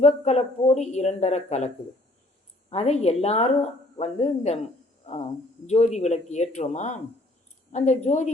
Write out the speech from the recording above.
சிவக்கலப்போடு இரண்டர கலக்குது. அதை எல்லாரும் வந்து இந்த ஜோதி விளக்கு ஏற்றுவோமா, அந்த ஜோதி.